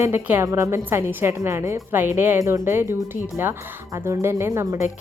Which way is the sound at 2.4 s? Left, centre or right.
Right.